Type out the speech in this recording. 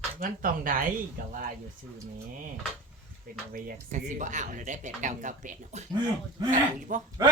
มันต้องได้ก็ว่าอยู่ซื่อแหม เป็นเอาไปอยากซื้อ ก็สิบ่เอาเลยได้ 8998 เนาะ เอาอยู่บ่